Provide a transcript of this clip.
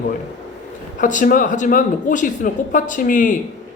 거예요. 하지만 뭐 꽃이 있으면 꽃받침이.